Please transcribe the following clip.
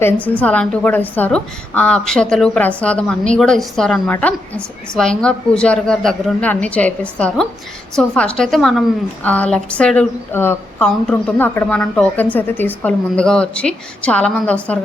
Pencils అలాంటివి కూడా ఇస్తారు. అక్షతలు, ప్రసాదం అన్నీ కూడా ఇస్తారనమాట. స్వయంగా పూజారి గారి దగ్గరుండి అన్నీ చేపిస్తారు. సో ఫస్ట్ అయితే మనం left side counter ఉంటుంది, అక్కడ మనం టోకెన్స్ అయితే తీసుకోవాలి ముందుగా వచ్చి. చాలామంది వస్తారు.